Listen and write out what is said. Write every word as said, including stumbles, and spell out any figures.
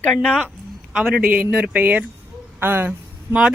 கண்ணா அவனுடைய இன்னொரு பெயர் மாத.